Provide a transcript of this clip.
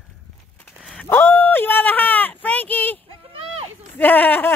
Oh, you have a hat, Frankie.